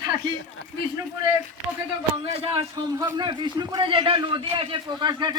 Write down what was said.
থাকি বিষ্ণুপুরের পক্ষে তো গঙ্গায় যাওয়া সম্ভব নয়। বিষ্ণুপুরে যেটা নদী আছে প্রকাশঘাট।